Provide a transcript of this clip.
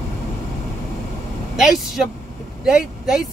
They